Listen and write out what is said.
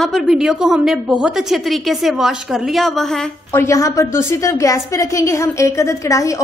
यहाँ पर भिंडियों को हमने बहुत अच्छे तरीके से वॉश कर लिया हुआ है और यहाँ पर दूसरी तरफ गैस पे रखेंगे हम एक अदद कढ़ाई।